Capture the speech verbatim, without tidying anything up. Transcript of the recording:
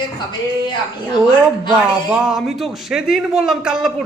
খাবে আমি। ও বাবা, আমি তো সেদিন বললাম কালনা।